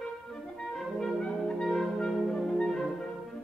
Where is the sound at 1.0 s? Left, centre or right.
Centre.